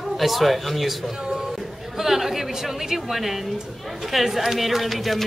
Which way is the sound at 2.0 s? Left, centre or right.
Centre.